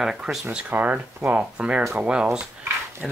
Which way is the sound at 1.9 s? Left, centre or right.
Centre.